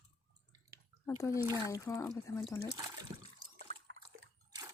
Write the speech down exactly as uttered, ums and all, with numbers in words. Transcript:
เอาตัวใหญ่ๆพอเอาไปทำไมตัวเล็ก